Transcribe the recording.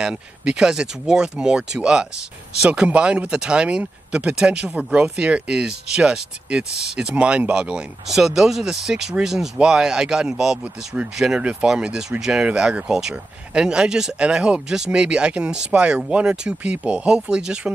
Because it's worth more to us. So combined with the timing, the potential for growth here is just, it's mind-boggling. So those are the 6 reasons why I got involved with this regenerative farming, this regenerative agriculture. And I hope just maybe I can inspire 1 or 2 people, hopefully just from